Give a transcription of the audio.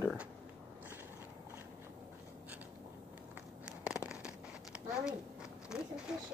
Mommy, give me some tissue.